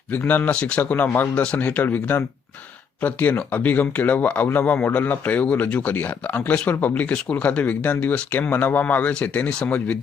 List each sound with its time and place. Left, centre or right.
0.1 s speech: left